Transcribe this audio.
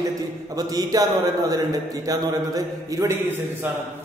അപ്പൊ തീറ്റ എന്ന് പറയുന്നത് അതിലുണ്ട്. തീറ്റ എന്ന് പറയുന്നത് 20 ഡിഗ്രി സെൽഷ്യസ് ആണ്.